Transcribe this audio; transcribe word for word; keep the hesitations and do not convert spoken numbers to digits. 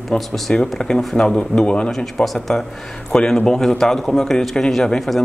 Pontos possível para que no final do, do ano a gente possa estar colhendo um bom resultado, como eu acredito que a gente já vem fazendo.